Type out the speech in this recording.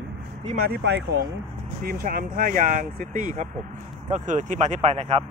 ที่มาที่ไปของทีมชะอำท่ายางซิตี้ครับผม ก็คือที่มาที่ไปนะครับ